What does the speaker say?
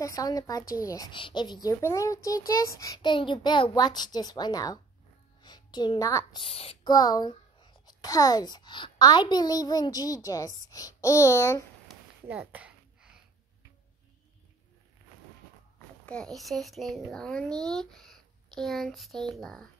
The song about Jesus. If you believe Jesus, then you better watch this one out. Do not scroll, 'cause I believe in Jesus. And look, it says Leilani and Selah.